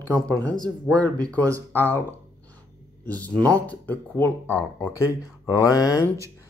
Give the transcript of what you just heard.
Comprehensive. Where? Because R is not equal R, okay? Range.